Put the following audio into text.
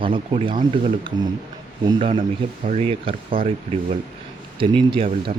பல கோடி ஆண்டுகளுக்கு முன் உண்டான மிக பழைய கற்பாறை படிவுகள் தென்னிந்தியாவில்தான்.